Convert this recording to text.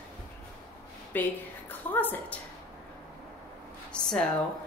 Big closet. So